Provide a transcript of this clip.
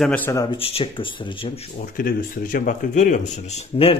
Mesela bir çiçek göstereceğim. Şu orkide göstereceğim. Bakın görüyor musunuz? Nerede?